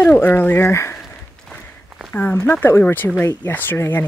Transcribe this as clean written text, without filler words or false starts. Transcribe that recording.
Little earlier. Not that we were too late yesterday.